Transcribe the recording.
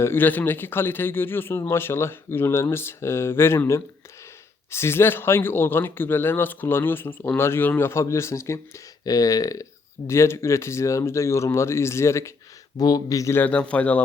Üretimdeki kaliteyi görüyorsunuz. Maşallah ürünlerimiz verimli. Sizler hangi organik gübreleri nasıl kullanıyorsunuz? Onları yorum yapabilirsiniz ki diğer üreticilerimiz de yorumları izleyerek bu bilgilerden faydalanabilir.